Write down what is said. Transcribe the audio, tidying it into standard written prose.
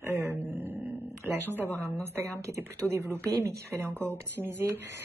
La chance d'avoir un Instagram qui était plutôt développé, mais qu'il fallait encore optimiser.